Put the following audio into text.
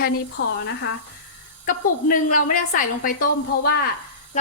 ค่นี้พอนะคะ กระปุกหนึ่งเราไม่ได้ใส่ลงไปต้ม เพราะว่า